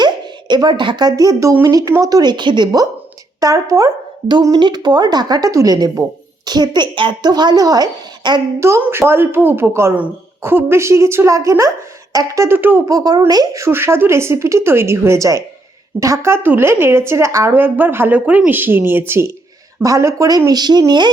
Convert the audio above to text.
এবার ঢাকা দিয়ে 2 মিনিট মতো রেখে দেব। তারপর 2 মিনিট পর ঢাকাটা তুলে নেব। খেতে এত ভালো হয়, একদম অল্প উপকরণ, খুব বেশি কিছু লাগে না, একটা দুটো উপকরণেই সুস্বাদু রেসিপিটি তৈরি হয়ে যায়। ঢাকা তুলে নেড়েচেড়ে আরও একবার ভালো করে মিশিয়ে নিয়েছি। ভালো করে মিশিয়ে নিয়ে।